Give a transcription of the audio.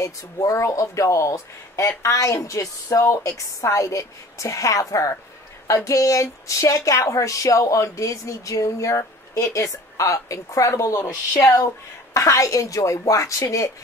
It's World of Dollz, and I am just so excited to have her. Again, check out her show on Disney Junior. It is an incredible little show. I enjoy watching it.